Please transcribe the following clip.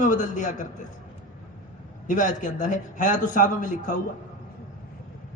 में बदल दिया करते थे। रिवायत के अंदर है, हयातुस सहाबा में लिखा हुआ।